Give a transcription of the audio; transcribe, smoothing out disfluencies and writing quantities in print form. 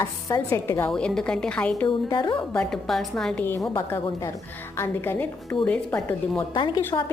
అస్సలు సెట్ కావు. ఎందుకంటే హైట్ ఉంటారు, బట్ పర్సనాలిటీ ఏమో బక్కగా ఉంటారు. అందుకని 2 డేస్ పట్టుద్ది మొత్తానికి షాపింగ్.